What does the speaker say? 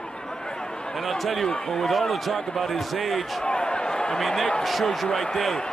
And I'll tell you, with all the talk about his age, I mean, that shows you right there.